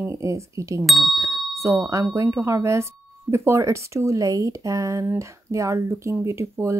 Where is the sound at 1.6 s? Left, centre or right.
Right.